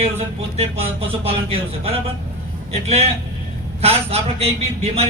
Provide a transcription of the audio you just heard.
કર્યું છે, પોતે પશુપાલન કર્યું છે, બરાબર? એટલે ખાસ આપણે કઈ બી બીમારી.